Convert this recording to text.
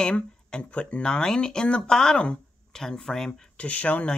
And put 9 in the bottom 10 frame to show